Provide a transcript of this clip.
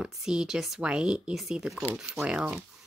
See just white, you see the gold foil.